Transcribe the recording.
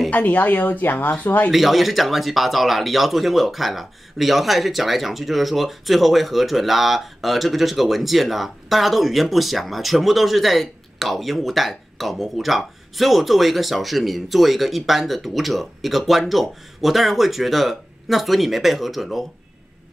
啊，李敖也有讲啊，说他李敖也是讲的乱七八糟啦。李敖昨天我有看啦，李敖他也是讲来讲去，就是说最后会核准啦，这个就是个文件啦，大家都语焉不详嘛，全部都是在搞烟雾弹、搞模糊账。所以我作为一个小市民，作为一个一般的读者、一个观众，我当然会觉得，那所以你没被核准喽。